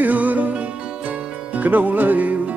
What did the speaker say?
Livro que não leio.